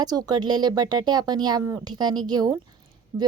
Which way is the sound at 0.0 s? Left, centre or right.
Centre.